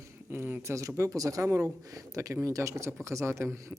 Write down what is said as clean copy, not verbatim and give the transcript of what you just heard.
Це зробив поза камерою, так як мені тяжко це показати.